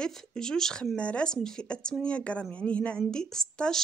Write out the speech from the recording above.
جوج خمارات من فئة 8 غرام، يعني هنا عندي 16.